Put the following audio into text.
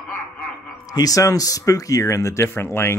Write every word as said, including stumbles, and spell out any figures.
He sounds spookier in the different language.